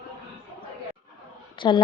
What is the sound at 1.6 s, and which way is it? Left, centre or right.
Speech, centre.